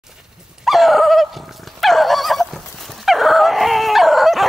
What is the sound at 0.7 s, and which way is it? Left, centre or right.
Dog, centre.